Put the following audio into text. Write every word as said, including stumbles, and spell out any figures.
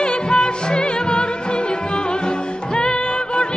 քաշի որդի կարոտ, թե որ։